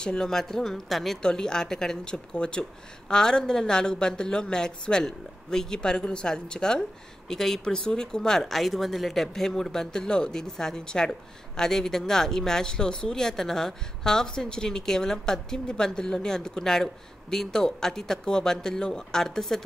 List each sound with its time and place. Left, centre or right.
0.0 s speech: centre
1.2 s speech: centre